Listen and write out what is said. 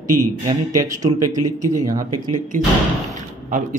T यानी text tool पे click कीजिए, यहाँ पे क्लिक कीजिए। अब।